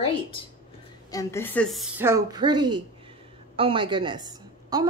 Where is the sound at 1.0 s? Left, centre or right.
Centre.